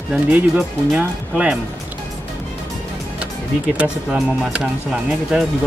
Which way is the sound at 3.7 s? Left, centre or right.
Centre.